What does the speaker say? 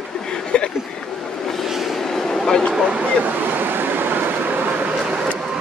បាយបងទៀត។